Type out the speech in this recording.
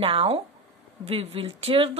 Now we will tear the